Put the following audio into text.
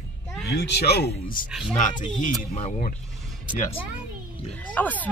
You chose not to heed my warning. Yes. Yes. I was.